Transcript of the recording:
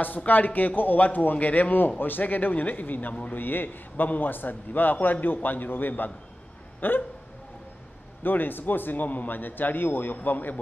Sukaali keeko oba twongeremu? Okitegedde bunyo ne Evelyn Namulondo ye bamuwasa ddi? Bakola ddi okwanjula oba embaga? Eh? Lawrence, gosinga omumanya kyaliwo oyo okuva mu.